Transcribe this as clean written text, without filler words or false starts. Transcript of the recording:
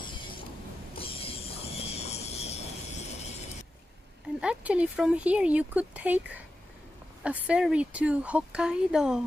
And actually from here you could take a ferry to Hokkaido.